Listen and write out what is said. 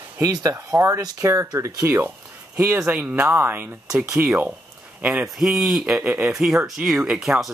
He's the hardest character to kill. He is a 9 to kill. And if he hurts you, it counts.